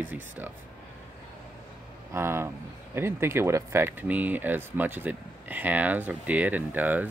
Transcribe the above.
Stuff. I didn't think it would affect me as much as it has or did and does.